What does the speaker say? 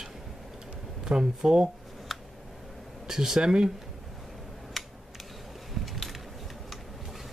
From full to semi.